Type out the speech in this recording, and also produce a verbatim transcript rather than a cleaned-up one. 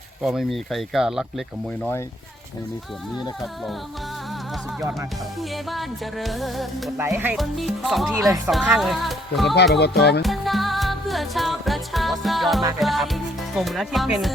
ก็ไม่มีใครกล้าลักเล็กขโมยน้อยในในส่วนนี้นะครับ เรา สุดยอดมากครับ กดไลค์ให้สองทีเลยสองข้างเลย จะสัมภาษณ์อบตไหม ว่าสุดยอดมากเลยนะครับสมแล้วที่เป็น